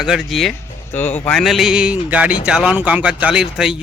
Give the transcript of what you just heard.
આગળ જઈએ તો ફાઇનલી ગાડી ચાલવાનું કામકાજ ચાલી થઈ ગયું.